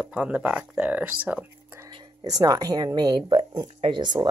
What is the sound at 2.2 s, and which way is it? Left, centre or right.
Speech, right.